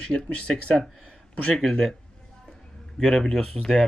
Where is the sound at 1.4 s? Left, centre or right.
Centre.